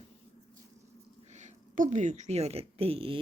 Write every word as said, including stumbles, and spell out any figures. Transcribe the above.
Bu büyük violet değil.